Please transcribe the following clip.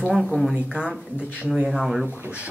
Comunicam, deci nu era un lucru ușor.